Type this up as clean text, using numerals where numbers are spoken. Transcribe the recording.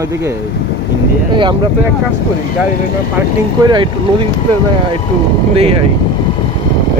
ওইদিকে ইন্ডিয়া। এই আমরা তো এক কাজ করি, গাড়িটা পার্কিং করে একটু নদীতে যায় একটু দেই।